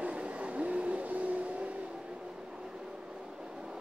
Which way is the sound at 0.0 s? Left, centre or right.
Right.